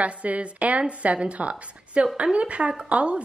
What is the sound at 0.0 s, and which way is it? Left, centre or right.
A woman's voice, right.